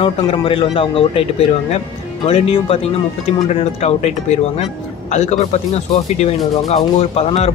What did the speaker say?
அவுட்டுங்கிற முறையில் வந்து அவங்க அவுட் ஆகிட்டு போயிடுவாங்க. மொலினியும் பார்த்தீங்கன்னா 33 ரன் எடுத்துட்டு அவுட் ஆகிட்டு போயிடுவாங்க. அதுக்கப்புறம் பார்த்தீங்கன்னா சோஃபி டிவைன் வருவாங்க. அவங்க ஒரு 16.